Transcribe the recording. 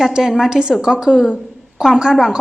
ชัดเจนมากที่สุดก็คือ ความคาดหวัง